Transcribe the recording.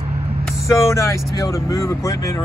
It's so nice to be able to move equipment.